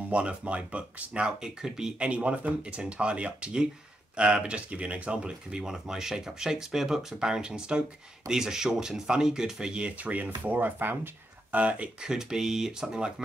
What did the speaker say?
One of my books. Now, it could be any one of them. It's entirely up to you. But just to give you an example, it could be one of my Shake Up Shakespeare books with Barrington Stoke. These are short and funny, good for year 3 and 4, I've found. It could be something like